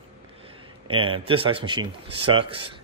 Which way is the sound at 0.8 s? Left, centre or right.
Centre.